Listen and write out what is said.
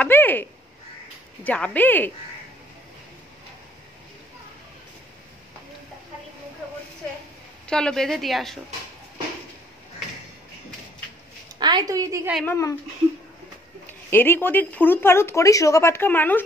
যাবে যাবে। চলো বেঁধে দিয়ে আসো। আয় তুই এদিকে আয় মাম্মা। এদিক ওদিক ফুরুত ফারুত করিস, রোগা পাতকা মানুষ।